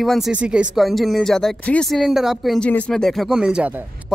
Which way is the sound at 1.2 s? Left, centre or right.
Centre.